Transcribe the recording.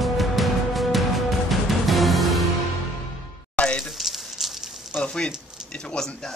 Well, if it wasn't that